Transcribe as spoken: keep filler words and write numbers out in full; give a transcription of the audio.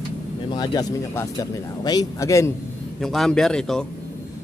May mga adjustment yung caster nila. Okay? Again, yung camber ito.